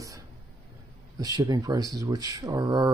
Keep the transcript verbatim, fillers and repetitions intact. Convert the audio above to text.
The shipping prices, which are